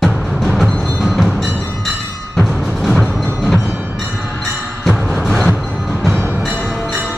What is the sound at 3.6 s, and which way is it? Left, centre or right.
Music, centre.